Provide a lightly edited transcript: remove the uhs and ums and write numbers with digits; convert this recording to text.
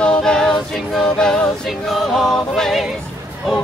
Bells, jingle bells, jingle all the way. Oh,